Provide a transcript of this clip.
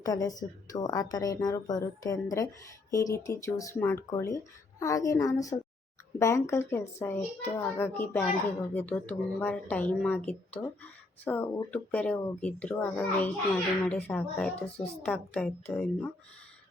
ತಲೆ ಸುತ್ತು ಆ ಥರ ಏನಾದ್ರು ಬರುತ್ತೆ ಅಂದರೆ ಈ ರೀತಿ ಜ್ಯೂಸ್ ಮಾಡ್ಕೊಳ್ಳಿ. ಹಾಗೆ ನಾನು ಸ್ವಲ್ಪ ಬ್ಯಾಂಕಲ್ಲಿ ಕೆಲಸ ಇತ್ತು, ಹಾಗಾಗಿ ಬ್ಯಾಂಕಿಗೆ ಹೋಗಿದ್ದು. ತುಂಬ ಟೈಮ್ ಆಗಿತ್ತು. ಸೊ ಊಟಕ್ಕೆ ಬೇರೆ ಹೋಗಿದ್ದರು, ಹಾಗಾಗಿ ವೆಯ್ಟ್ ಮಾಡಿ ಮಾಡಿ ಸಾಕಾಯಿತು, ಸುಸ್ತಾಗ್ತಾಯಿತ್ತು ಇನ್ನು.